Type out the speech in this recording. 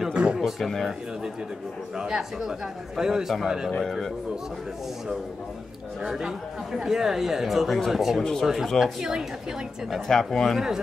Get the whole book in there. You know, they do the Google Goggles. Yeah, the Google Goggles. But I always find thumb out of the way of it. Google stuff is so nerdy. Yeah. It brings up a whole bunch of search results. Appealing to the. I tap one.